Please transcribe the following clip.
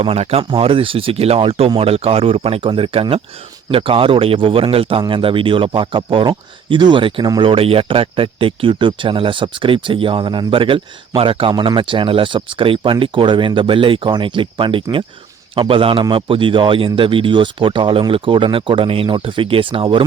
வணக்கம். Maruti சுசுக்கியில் Alto model car விற்பனைக்கு வந்திருக்காங்க. இந்த காரோடைய விவரங்கள் தாங்க இந்த வீடியோவில் பார்க்க போகிறோம். இது வரைக்கும் நம்மளுடைய டிராக்டர் டெக் யூடியூப் சேனலை சப்ஸ்கிரைப் செய்யாத நண்பர்கள் மறக்காமல் நம்ம சேனலை சப்ஸ்கிரைப் பண்ணி கூடவே இந்த பெல் ஐக்கானை கிளிக் பண்ணிக்கங்க. அப்போ தான் நம்ம புதிதாக எந்த வீடியோஸ் போட்டாலும் உங்களுக்கு உடனுக்குடனே நோட்டிஃபிகேஷனாக வரும்.